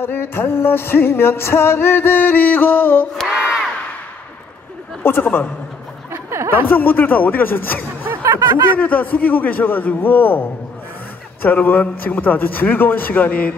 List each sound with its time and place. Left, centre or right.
0.0 s music: left
3.3 s battle cry: centre
5.0 s music: left
6.1 s a sound: right
6.7 s a man's voice: left